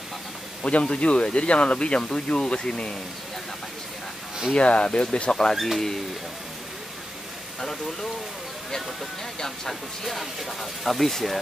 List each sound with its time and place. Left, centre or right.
0.6 s speech: left
4.6 s speech: left
9.4 s speech: centre